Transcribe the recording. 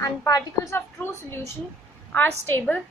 And particles of true solution are stable.